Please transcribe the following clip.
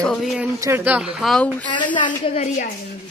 So we enter the house. नानी के घर ही आए हैं।